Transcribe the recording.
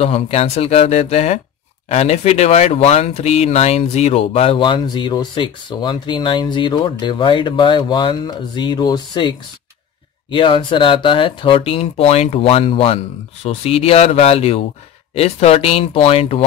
तो हम कैंसिल कर देते हैं। And if we divide 1390 by 106, so 1390 divide by 106, ये आंसर आता है 13.11। So CDR value is 13.11।